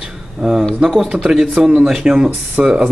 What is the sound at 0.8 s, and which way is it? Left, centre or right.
Speech, centre.